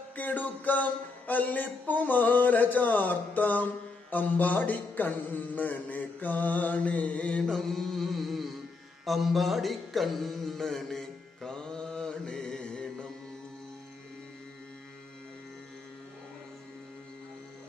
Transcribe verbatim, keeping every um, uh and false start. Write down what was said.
വിളക്കെടുക്കാം, അല്ലിപ്പുമാല ചാർത്താം, അമ്പാടിക്കണ്ണനെ കാണേണം, അമ്പാടിക്കണ്ണനെ കാണേണം.